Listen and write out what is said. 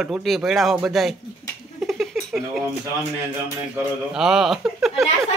તૂટી પડ્યા હો બધાય. અને આમ સામને સામને કરો છો. હા. અને આ.